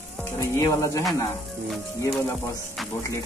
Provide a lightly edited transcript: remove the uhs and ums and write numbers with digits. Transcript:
तो ये वाला जो है ना, ये वाला बस बहुत लेट।